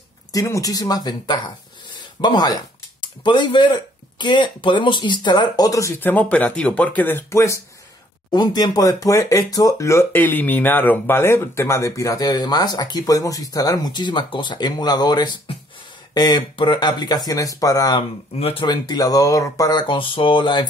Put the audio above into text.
Tiene muchísimas ventajas. Vamos allá. Podéis ver que podemos instalar otro sistema operativo, porque después, un tiempo después, esto lo eliminaron, ¿vale? El tema de pirateo y demás. Aquí podemos instalar muchísimas cosas, emuladores, aplicaciones para nuestro ventilador, para la consola, en